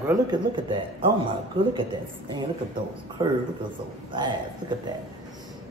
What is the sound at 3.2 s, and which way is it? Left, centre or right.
Speech, centre.